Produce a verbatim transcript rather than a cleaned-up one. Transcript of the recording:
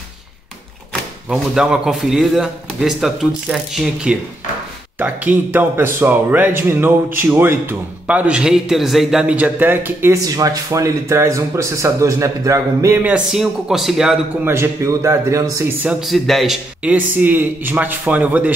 Vamos dar uma conferida, ver se está tudo certinho aqui. Tá aqui então, pessoal, Redmi Note oito. Para os haters aí da MediaTek, esse smartphone ele traz um processador Snapdragon seiscentos e sessenta e cinco conciliado com uma G P U da Adreno seiscentos e dez. Esse smartphone eu vou deixar